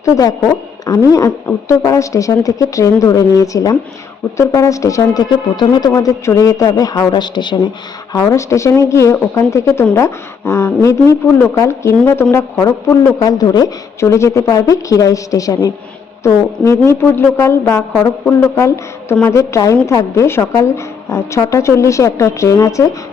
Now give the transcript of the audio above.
তো দেখো, আমি উত্তরপাড়া স্টেশন থেকে ট্রেন ধরে নিয়েছিলাম। উত্তরপাড়া স্টেশন থেকে প্রথমে তোমাদের চলে যেতে হবে হাওড়া স্টেশনে। হাওড়া স্টেশনে গিয়ে ওখান থেকে তোমরা মেদিনীপুর লোকাল কিংবা তোমরা খড়গপুর লোকাল ধরে চলে যেতে পারবে ক্ষীরাই স্টেশনে। তো মেদিনীপুর লোকাল বা খড়গপুর লোকাল তোমাদের টাইম থাকবে সকাল 6:40-এ একটা ট্রেন আছে।